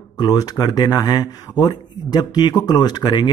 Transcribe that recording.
Close कर देना है। और जब की को क्लोज करेंगे।